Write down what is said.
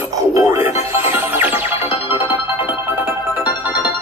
Awarded.